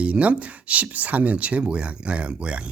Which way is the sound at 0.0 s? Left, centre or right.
Right.